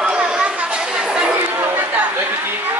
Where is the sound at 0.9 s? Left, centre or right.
Right.